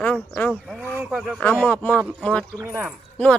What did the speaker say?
เอา เอา เอา หมอบ หมอบ หมอบ ก็มีน้ำ นวด